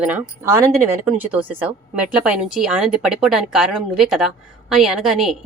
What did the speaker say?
ఆనందిని వెనక నుంచి తోసేశావు, మెట్లపై నుంచి ఆనంది పడిపోవడానికి కారణం నువ్వే కదా అని అనగానే.